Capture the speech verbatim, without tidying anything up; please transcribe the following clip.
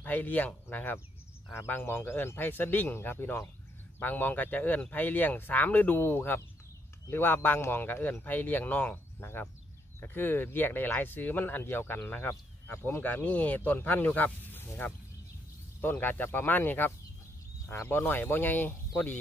ไผ่เลี้ยงนะครับ บางมองก็เอิ้นไผ่สะดิ่งครับพี่น้อง บางมองก็จะเอิ้นไผ่เลี้ยงสามฤดูครับ หรือว่าบางมองก็เอิ้นไผ่เลี้ยงน้องนะครับ ก็คือเรียกได้หลายซื้อมันอันเดียวกันนะครับผมก็มีต้นพันธุ์อยู่ครับนี่ครับ ต้นก็จะประมาณนี้ครับ บ่หน่อยบ่ใหญ่พอดี